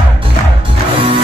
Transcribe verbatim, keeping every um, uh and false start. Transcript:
(no speech)